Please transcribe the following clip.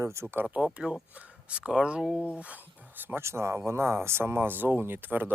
Цю картоплю, скажу, смачна. Вона сама зовні тверда.